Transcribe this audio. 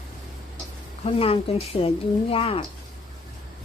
เขานานจนเสือยิ้มยาก